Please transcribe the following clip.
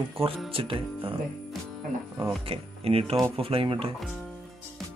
കുറച്ചിട്ട്. ഓക്കെ, ഇനി top flame ഇട്ട്.